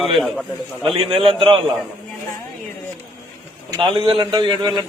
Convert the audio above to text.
4,000. మళ్ళీ ఈ నెల ఎంత రావాలా? 4,000 అంటావు, 7,000.